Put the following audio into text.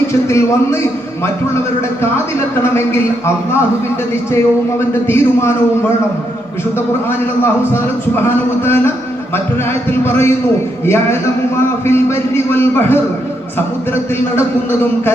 അന്തരീക്ഷത്തിൽ വന്ന് മറ്റുള്ളവരുടെ കാതിലെത്തണമെങ്കിൽ അള്ളാഹുവിന്റെ നിശ്ചയവും അവന്റെ തീരുമാനവും വേണം. വിശുദ്ധ ഖുർആനിൽ അള്ളാഹു സുബ്ഹാനഹു വ തആല മറ്റൊരായത്തിൽ പറയുന്നു, യഅലമു മാ ഫിൽ ബർരി വൽ ബഹർ, സമുദ്രത്തിൽ നടക്കുന്നതും.